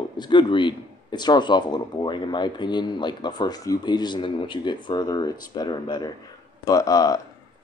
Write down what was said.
It's a good read. It starts off a little boring in my opinion, like the first few pages, and then once you get further, it's better and better. But